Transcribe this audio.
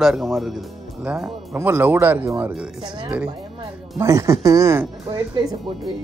இருக்க மாதிரி இருக்குது இல்லை, ரொம்ப லவுடாக இருக்க மாதிரி இருக்குது. It's very குவைட் பிளேஸை போட்டு.